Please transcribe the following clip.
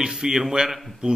Il firmware.